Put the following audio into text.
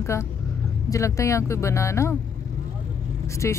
का मुझे लगता है यहाँ कोई बनाना स्टेशन।